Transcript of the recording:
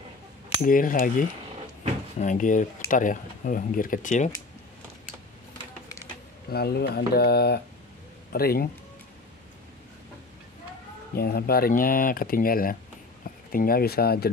Gear lagi. Nah, gear putar ya, gear kecil. Lalu ada ring, jangan sampai ringnya ketinggalan ya, ketinggal bisa.